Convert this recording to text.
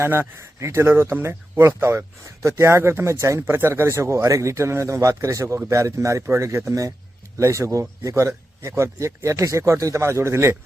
ત્યાંના રિટેલરો તમને ઓળખતા હોય તો ત્યાં આગળ તમે જઈને પ્રચાર કરી શકો. હરેક રિટેલરને તમે વાત કરી શકો કે ભાઈ, આ રીતે મારી પ્રોડક્ટ છે, તમે લઈ શકો. એકવાર એટલીસ્ટ એકવાર તો એ તમારા જોડેથી લે.